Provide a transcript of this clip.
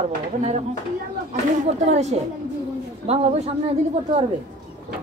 হবে না এরকম? আসলে কি পড়তে পারে সে? বাংলা বই সামনে দিলে পড়তে পারবে?